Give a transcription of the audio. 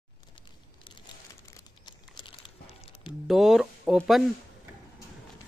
Door open.